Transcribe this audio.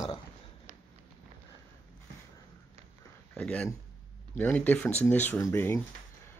Again, the only difference in this room being